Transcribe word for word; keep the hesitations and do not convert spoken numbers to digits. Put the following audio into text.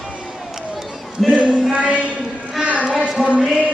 หนึ่งใน ห้าร้อยคนนี้